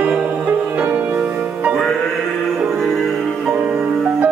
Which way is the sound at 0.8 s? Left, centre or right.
Centre.